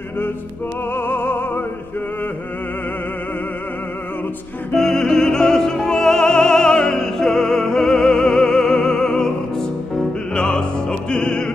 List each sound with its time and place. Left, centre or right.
0.9 s opera: left
4.7 s music: centre